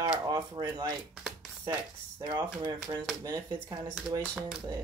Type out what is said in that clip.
Are offering like sex. They're offering friends with benefits kind of situation, but.